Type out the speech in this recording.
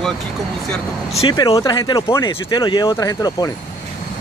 Aquí como un cierto. Sí, pero otra gente lo pone. Si usted lo lleva, otra gente lo pone.